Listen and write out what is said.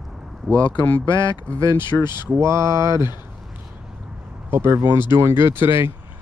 Welcome back, Venture Squad. Hope everyone's doing good today.